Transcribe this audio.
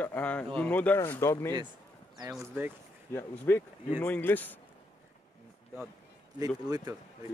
You know the dog name? Yes, I am Uzbek. Yeah, Uzbek. You know English? No, little.